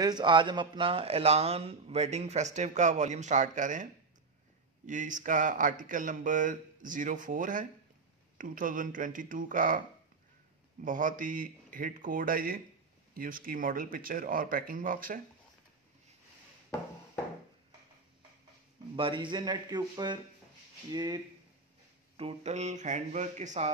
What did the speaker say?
आज हम अपना ऐलान वेडिंग फेस्टिव का वॉल्यूम स्टार्ट कर रहे हैं। ये इसका आर्टिकल नंबर 04 है, 2022 का बहुत ही हिट कोड है ये। उसकी मॉडल पिक्चर और पैकिंग बॉक्स है। बारीज़े नेट के ऊपर ये टोटल हैंडवर्क के साथ।